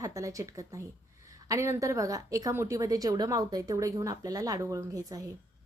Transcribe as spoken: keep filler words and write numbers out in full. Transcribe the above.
हाताला चिटकत नाही. आणि नंतर बघा, एका मुठीमध्ये जेवढं मावतंय तेवढं घेऊन आपल्याला लाडू वळून घ्यायचा आहे.